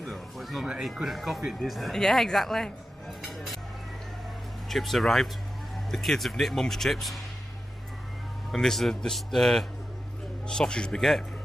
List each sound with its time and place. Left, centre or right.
0.0 s speech: centre
3.2 s music: centre
4.6 s speech: centre
8.5 s a man's voice: centre